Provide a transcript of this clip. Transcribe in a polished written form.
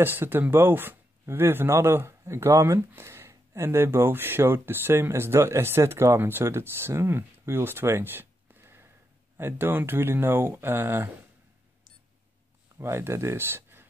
Tested them both with another Garmin, and they both showed the same as that Garmin, so that's real strange. I don't really know why that is.